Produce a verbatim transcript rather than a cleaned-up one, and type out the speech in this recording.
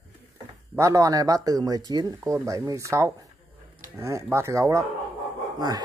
Bát loa này bát từ mười chín, côn bảy mươi sáu. Đấy, bát gấu lắm. Này.